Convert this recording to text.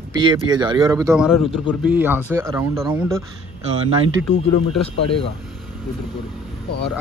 पिए पिए जा रही है। और अभी तो हमारा रुद्रपुर भी यहाँ से अराउंड 92 किलोमीटर्स पड़ेगा रुद्रपुर। और।